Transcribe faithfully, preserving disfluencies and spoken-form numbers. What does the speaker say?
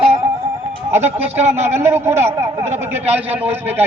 ಅದಕ್ಕೋಸ್ಕರ ನಾವೆಲ್ಲರೂ ಕೂಡ ಇದರ ಬಗ್ಗೆ ಕಾಳಜಿಯನ್ನು ವಹಿಸಬೇಕಾಗಿದೆ.